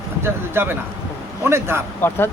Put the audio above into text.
যাবে না, অনেক ধার। অর্থাৎ।